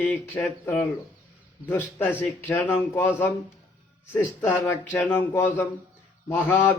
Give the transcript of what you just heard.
క్షేత్రంలో దుష్ట శిక్షణం కోసం, శిష్ట రక్షణం కోసం.